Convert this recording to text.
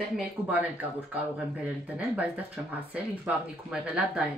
Մի երկու բան էլ կա, որ կարող եմ բերել դնել, բայց դեռ չեմ հասել, ինչ բաղնիքում եղել ա, դա եմ։